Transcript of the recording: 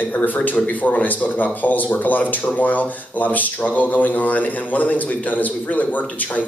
I referred to it before when I spoke about Paul's work, a lot of turmoil, a lot of struggle going on, and one of the things we've done is we've really worked to try and